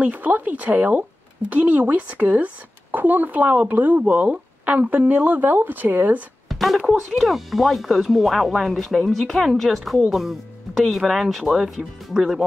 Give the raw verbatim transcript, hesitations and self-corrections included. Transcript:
Fluffy Tail, Guinea Whiskers, Cornflower Blue Wool, and Vanilla Velveteers. And of course, if you don't like those more outlandish names, you can just call them Dave and Angela if you really want.